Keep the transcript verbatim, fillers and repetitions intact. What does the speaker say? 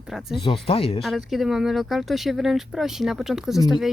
Pracy. Zostajesz? Ale od kiedy mamy lokal, to się wręcz prosi. Na początku zostawialiśmy.